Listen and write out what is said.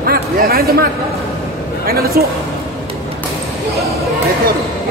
Mat, main tuh, Mat. Main lesu. Betul.